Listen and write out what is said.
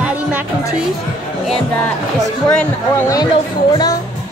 Patty Mac and Cheese, and we're in Orlando, Florida.